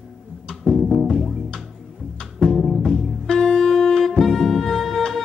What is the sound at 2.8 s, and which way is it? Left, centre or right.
Music, centre.